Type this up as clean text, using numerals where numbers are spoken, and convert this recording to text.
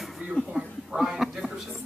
Reappoint Brian Dickerson.